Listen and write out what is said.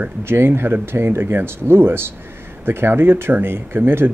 Jane had obtained against Lewis, the county attorney, committed